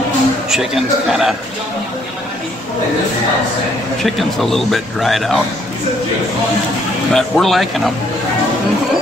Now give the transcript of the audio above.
Chicken's a little bit dried out, but we're liking them.